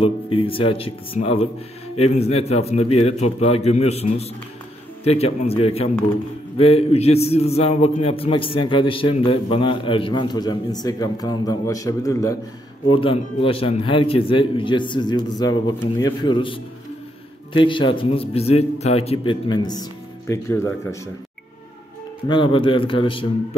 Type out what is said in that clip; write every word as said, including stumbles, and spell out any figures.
Bilgisayar çıktısını alıp evinizin etrafında bir yere toprağa gömüyorsunuz. Tek yapmanız gereken bu. Ve ücretsiz yıldızname bakımı yaptırmak isteyen kardeşlerim de bana Ercüment Hocam Instagram kanalından ulaşabilirler. Oradan ulaşan herkese ücretsiz yıldızname bakımını yapıyoruz. Tek şartımız bizi takip etmeniz. Bekliyoruz arkadaşlar. Merhaba değerli kardeşlerim.